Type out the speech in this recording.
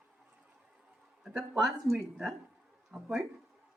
आता 5 मिनिटात आपण.